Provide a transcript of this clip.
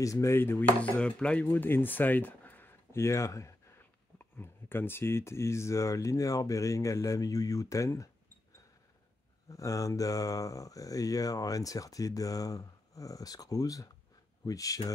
Is made with plywood inside. Here you can see it is linear bearing LMUU10, and here are inserted screws which